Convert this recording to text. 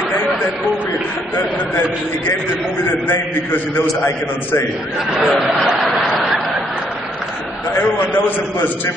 Named that movie, he gave the movie that name because he knows I cannot say it. Now everyone knows, of course, Jim.